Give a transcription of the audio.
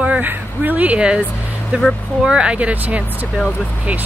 Really is the rapport I get a chance to build with patients.